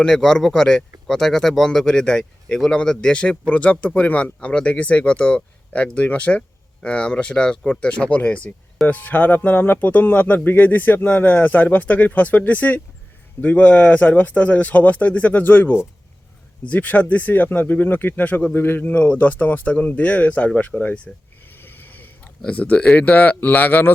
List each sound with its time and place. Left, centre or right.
0.0 s speech: centre
21.5 s a sound: left
22.4 s speech: left